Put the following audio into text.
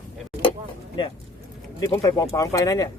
เนี่ย นี่ผมใส่ปลอกปากไฟนะเนี่ย